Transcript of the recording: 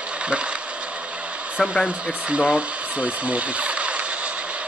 But sometimes it's not so smooth. It's